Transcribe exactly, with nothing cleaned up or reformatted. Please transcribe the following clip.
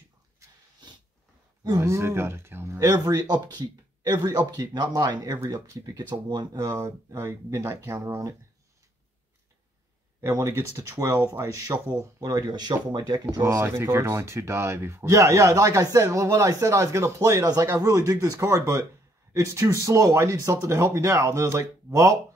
Why has it got a counter on it? Every upkeep. Every upkeep, not mine, every upkeep, it gets a one, uh, a midnight counter on it. And when it gets to twelve, I shuffle. What do I do? I shuffle my deck and draw seven Well, I think you're cards. going to die before twelve. Yeah, yeah, like I said, well, when I said I was gonna play it, I was like, I really dig this card, but it's too slow. I need something to help me now. And then I was like, well,